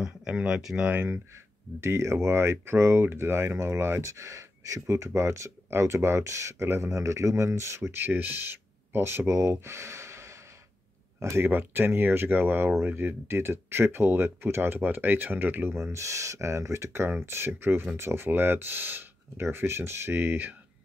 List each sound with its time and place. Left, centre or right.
0.0 s a sound: centre
0.5 s speech: centre
1.0 s speech: right
11.4 s speech: right